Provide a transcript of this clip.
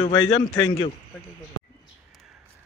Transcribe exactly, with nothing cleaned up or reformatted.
Bhaijaan, thank you.